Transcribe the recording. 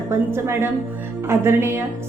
Sarpanch madam, आदरणीय.